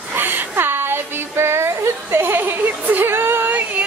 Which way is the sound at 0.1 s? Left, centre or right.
Right.